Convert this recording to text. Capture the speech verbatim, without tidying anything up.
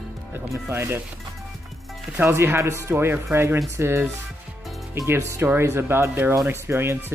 Let me find it. It tells you how to store your fragrances. It gives stories about their own experiences.